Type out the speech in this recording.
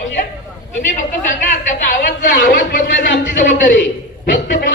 तुम्ही फक्त सांगा, त्याचा आवाज पोचवायचा आमची जबाबदारी. फक्त.